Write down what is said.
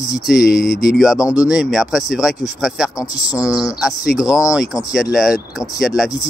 Visiter des lieux abandonnés, mais après c'est vrai que je préfère quand ils sont assez grands et quand il y a de la visite.